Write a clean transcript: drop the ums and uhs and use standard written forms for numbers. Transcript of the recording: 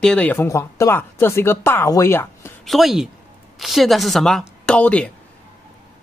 跌的也疯狂，对吧？这是一个大 V 啊，所以现在是什么高点？